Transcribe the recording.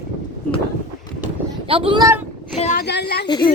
Ya bunlar biraderler.